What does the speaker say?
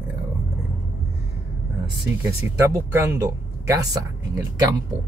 Así que si estás buscando casa en el campo,